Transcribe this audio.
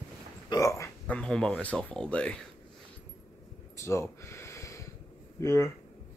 Ugh, I'm home by myself all day. So, yeah.